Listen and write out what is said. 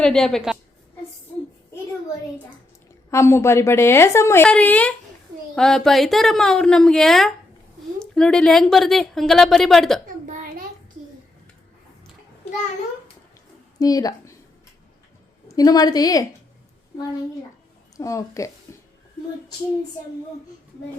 Ready ಆಗ್ಬೇಕಾ? ಇದು ಬರೀದ. ಅಮ್ಮು ಬರಿಬಡೇ sum ರೀ, ಬೈತಾರಮ್ಮ ಅವ್ರು ನಮಗೆ. ನೋಡಿ ಇಲ್ಲಿ ಹೆಂಗೆ ಬರ್ದಿ, ಹಂಗೆಲ್ಲ ಬರಿಬಾರ್ದು. ಬಾಳಕಿ ನಾನು. ನೀ ಇಲ್ಲ, ಇನ್ನು ಮಾಡ್ತಿ? ಮಾಡಂಗಿಲ್ಲ. ಓಕೆ. ಮುಚ್ಚಿನ ಸಮ್ಮು.